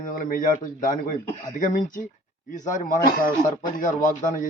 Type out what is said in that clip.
800 majority దాన్ని కూడా అధిగమించి ఈసారి మన సర్పంచ్ గారు వాగ్దానం.